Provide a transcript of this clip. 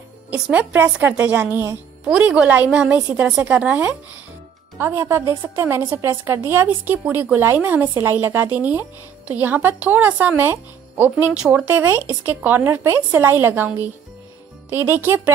इसमें प्रेस करते जानी है। पूरी गोलाई में हमें इसी तरह से करना है। अब यहाँ पर आप देख सकते हैं मैंने इसे प्रेस कर दिया। अब इसकी पूरी गोलाई में हमें सिलाई लगा देनी है। तो यहाँ पर थोड़ा सा मैं ओपनिंग छोड़ते हुए इसके कॉर्नर पे सिलाई लगाऊंगी। तो ये देखिए।